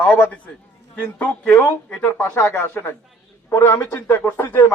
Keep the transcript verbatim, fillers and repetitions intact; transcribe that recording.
বাহবা দিছে, কিন্তু কেউ এটার পাশে আগে আসে নাই। পরে আমি চিন্তা করছি যে।